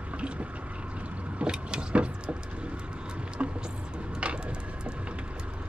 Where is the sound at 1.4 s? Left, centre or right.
Right.